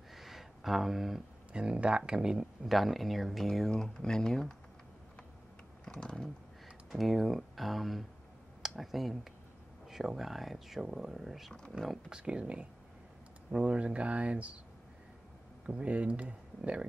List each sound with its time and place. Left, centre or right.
0.1 s a sound: centre
1.5 s speech: centre
3.7 s speech: centre
5.9 s speech: centre
6.9 s speech: centre
11.7 s speech: right
15.6 s speech: right